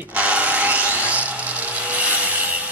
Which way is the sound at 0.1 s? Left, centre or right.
Right.